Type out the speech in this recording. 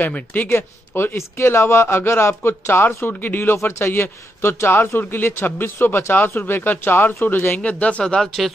Payment, ठीक है। और इसके अलावा अगर आपको 4 सूट की डील ऑफर चाहिए तो 4 सूट के लिए 2650 रुपये का 4 सूट हो जाएंगे 10,600।